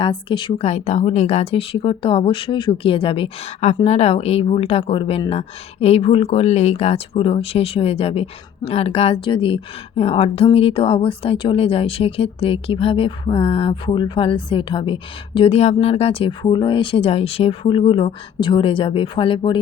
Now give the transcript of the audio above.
গাছকে শুকায় তাহলে গাছের শিকড় তো অবশ্যই শুকিয়ে যাবে। আপনারাও এই ভুলটা করবেন না। এই ভুল করলেই গাছ পুরো শেষ হয়ে যাবে। আর গাছ যদি অর্ধমৃত অবস্থায় চলে যায় সেক্ষেত্রে কিভাবে ফুল ফল সেট হবে? যদি আপনার গাছে ফুলও এসে যায় সে ফুলগুলো ঝরে যাবে, ফলে।